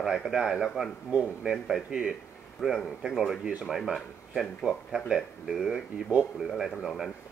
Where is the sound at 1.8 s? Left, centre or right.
Centre.